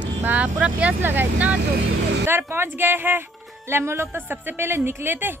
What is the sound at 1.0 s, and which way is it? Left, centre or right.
Speech, right.